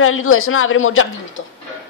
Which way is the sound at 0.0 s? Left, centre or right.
Left.